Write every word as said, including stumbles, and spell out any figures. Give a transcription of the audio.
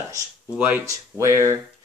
White, where.